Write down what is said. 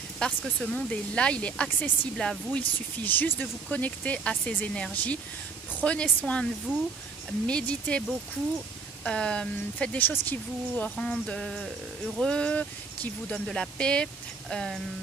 Parce que ce monde est là, il est accessible à vous, il suffit juste de vous connecter à ces énergies. Prenez soin de vous, méditez beaucoup, faites des choses qui vous rendent heureux, qui vous donnent de la paix.